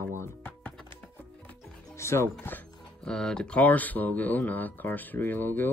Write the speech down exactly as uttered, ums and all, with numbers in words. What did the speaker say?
one. So, uh, the Cars logo, not Cars three logo.